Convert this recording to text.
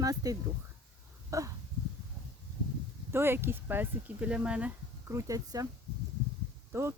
Пухнастий друг. То якісь песики біля мене крутяться, то.